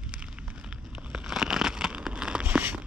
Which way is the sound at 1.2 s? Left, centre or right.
Centre.